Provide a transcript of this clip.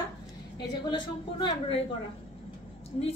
এই যেগুলো সম্পূর্ণ এমব্রয়ডারি করা।